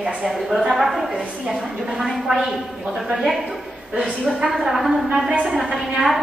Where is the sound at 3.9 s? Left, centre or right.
Right.